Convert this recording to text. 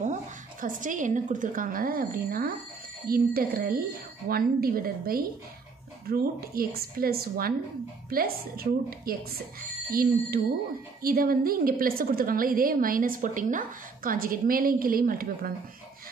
First என்ன கொடுத்துருக்காங்க அப்படின்னா, integral 1 divided by root x plus 1 plus root x into, இதை வந்து இங்கே ப்ளஸ் கொடுத்துருக்காங்களே, இதே மைனஸ் போட்டிங்கன்னா காஞ்சுகேட், மேலேயும் கீழேயும் மல்டிப்ளை பண்ணணும்.